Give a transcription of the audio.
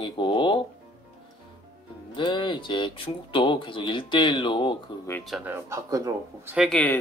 이고, 근데 이제 중국도 계속 1대1로 그거 있잖아요. 밖으로 세계.